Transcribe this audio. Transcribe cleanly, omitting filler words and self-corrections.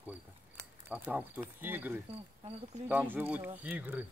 Сколько. А там кто? Тигры. Там живут тигры.